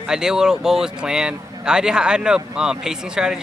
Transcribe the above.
I did what was planned. I had no pacing strategy.